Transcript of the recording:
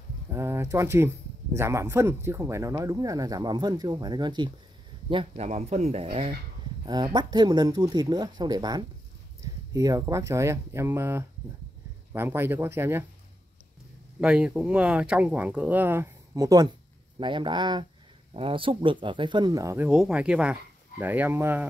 Cho ăn chìm, giảm ẩm phân chứ không phải, nó nói đúng ra là giảm ẩm phân chứ không phải là cho ăn chìm nhé, giảm ẩm phân để bắt thêm một lần chun thịt nữa xong để bán. Thì các bác chờ em và em quay cho các bác xem nhé. Đây cũng trong khoảng cỡ một tuần là em đã xúc được ở cái phân ở cái hố ngoài kia vào để em.